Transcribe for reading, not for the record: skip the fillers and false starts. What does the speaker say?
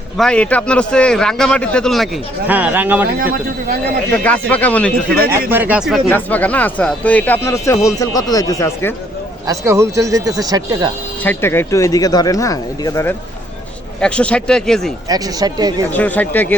ভাই, এটা আপনার হচ্ছে রাঙ্গামাটির তেঁতুল নাকি? হ্যাঁ, রাঙ্গামাটির তেঁতুল। এটা গাছ পাকা মনে হচ্ছে ভাই। একবারে গাছ পাকা। গাছ পাকা না? আচ্ছা, তো এটা আপনার হচ্ছে হোলসেল কত যাইতেছে আজকে? আজকে হোলসেল যেতেছে 60 টাকা। 60 টাকা। একটু এদিকে ধরেন, হ্যাঁ এদিকে ধরেন। 160 টাকা কেজি। 160 টাকা কেজি। 160 টাকা।